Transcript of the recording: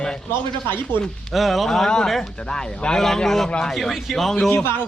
ลองเป็นภาษาญี่ปุ่น เออลองดูญี่ปุ่นดิ มันจะได้เหรอ เออลองดู ลองดู ฟัง